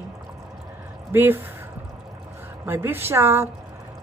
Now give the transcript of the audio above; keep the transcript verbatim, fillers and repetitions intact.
Beef, my beef shop.